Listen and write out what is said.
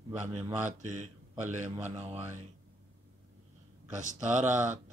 به مې ماتې پلې منه وای. که ستا را.